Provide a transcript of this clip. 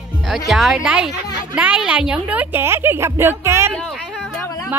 Trời, đây là những đứa trẻ khi gặp được kem.